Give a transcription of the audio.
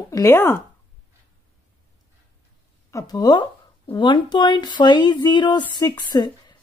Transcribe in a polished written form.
இல்லையா? அப்போ 1.506.